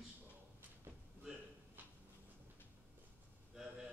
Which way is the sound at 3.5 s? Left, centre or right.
Centre.